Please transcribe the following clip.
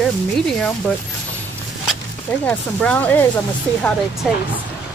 They're medium, but they got some brown eggs. I'm going to see how they taste.